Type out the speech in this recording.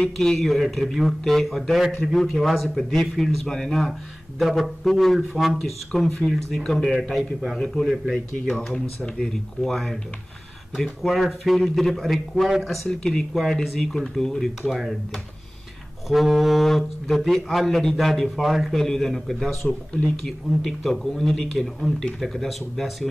کې یو attribute دی، او دا attribute یوازې په دې fields باندې نه، دا په ټول form کې کوم fields دي، کوم data type په هغې ټول apply کیږي. او هغه موږ سره دی required field دی. Required اصل کې required is equal to required دی، خو د دې already دا default value ده، نو که دا څوک ولیکي هم ټیک ده، که ونه لیکي نو هم ټیک ده. که دا څوک داسې.